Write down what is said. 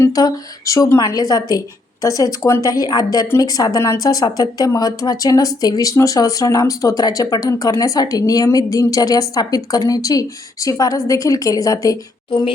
शुभ मानले जाते. तसेच कोणत्याही आध्यात्मिक साधनांचा सातत्य महत्त्वाचे नसते. विष्णू सहस्त्रनाम स्तोत्राचे पठण करण्यासाठी नियमित दिनचर्या स्थापित करण्याची शिफारस देखील केली जाते. तुम्ही.